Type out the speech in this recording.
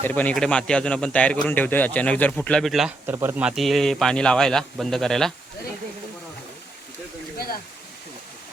तरी पण इकडे माती अजून आपण तयार करून ठेवतोय. अचानक जर फुटला बिटला तर परत माती पाणी लावायला बंद करायला.